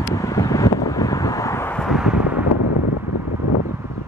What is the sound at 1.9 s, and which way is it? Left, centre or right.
Vehicle, centre.